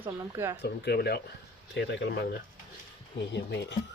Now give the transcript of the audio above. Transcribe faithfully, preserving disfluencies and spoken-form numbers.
ผสมน้ำเกลือ ผสมน้ำเกลือไปแล้ว เทใส่กระมังนะ นี่ยังไม่